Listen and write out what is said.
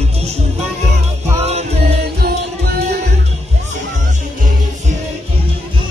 Toujours vaillant comme nombreux.